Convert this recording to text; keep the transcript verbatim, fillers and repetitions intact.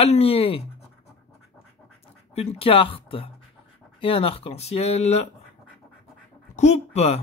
Palmier. Une carte et un arc-en-ciel. Coupe.